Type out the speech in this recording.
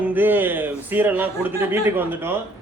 வந்து சீரெல்லாம் கொடுத்துட்டு வீட்டுக்கு வந்துட்டோம்.